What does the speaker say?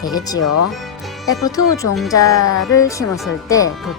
되겠지요. F2 종자를 심었을 때 그